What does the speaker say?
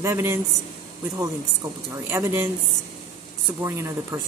Evidence, withholding exculpatory evidence, suborning another person.